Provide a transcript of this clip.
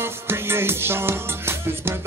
Of creation. To spread.